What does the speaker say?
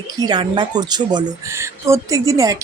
কি রান্না করছো বলো? প্রত্যেক দিন এক।